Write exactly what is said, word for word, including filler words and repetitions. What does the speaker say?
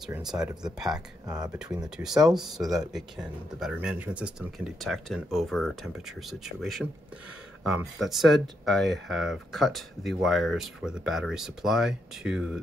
Inside of the pack uh, between the two cells so that it can, the battery management system can detect an over temperature situation. Um, that said, I have cut the wires for the battery supply to